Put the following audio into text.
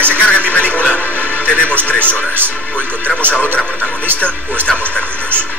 Se cargue mi película. Tenemos 3 horas. O encontramos a otra protagonista o estamos perdidos.